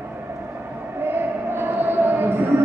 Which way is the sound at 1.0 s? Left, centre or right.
Right.